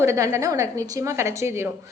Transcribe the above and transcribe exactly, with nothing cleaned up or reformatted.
ஒரு தண்டனை உனக்கு நிச்சயமாக கிடைச்சே தீரும்.